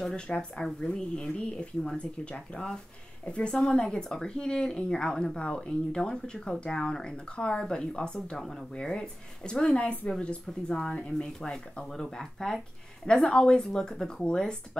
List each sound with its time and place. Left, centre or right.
0.1 s a woman's voice: centre
8.4 s a woman's voice: centre